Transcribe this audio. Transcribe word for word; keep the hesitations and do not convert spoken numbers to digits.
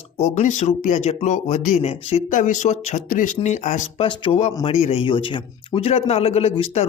ઓગણીસ રૂપિયા જેટલો વધીને સિત્તાવીસો છત્રીસની આસપાસ જોવા મળી રહ્યો છે. ગુજરાતના અલગ અલગ વિસ્તારો.